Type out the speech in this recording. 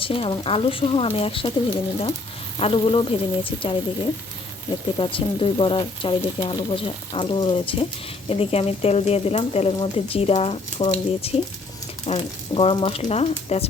এবং আলু সহ আমি একসাথে ভেজে নিলাম। আলুগুলোও ভেজে নিয়েছি চারিদিকে, দেখতে পাচ্ছেন দুই বড়ার চারিদিকে আলু রয়েছে। এদিকে আমি তেল দিয়ে দিলাম, তেলের মধ্যে জিরা ফোড়ন দিয়েছি আর গরম মশলা, তেজ।